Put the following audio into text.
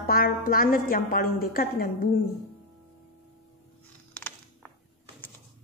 Planet yang paling dekat dengan bumi.